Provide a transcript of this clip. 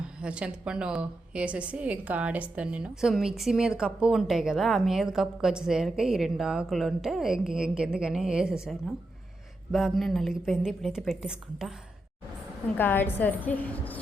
చింతపండు వేసేసి ఇంకా ఆడేస్తాను నేను. సో మిక్సీ మీద కప్పు ఉంటాయి కదా, ఆ మీద కప్పుకి వచ్చేసరికి ఈ రెండు ఆకులు ఉంటే ఇంకెందుకని వేసేసాను. బాగానే నలిగిపోయింది. ఇప్పుడైతే పెట్టేసుకుంటా. ఇంకా ఆడేసరికి.